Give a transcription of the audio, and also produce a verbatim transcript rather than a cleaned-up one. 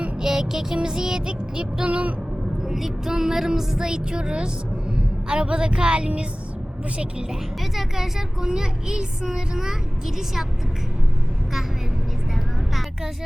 E, kekimizi yedik. Lipton'un Liptonlarımızı da içiyoruz. Arabadaki halimiz bu şekilde. Evet arkadaşlar, Konya il sınırına giriş yaptık. Kahvemiz de burada. Arkadaşlar.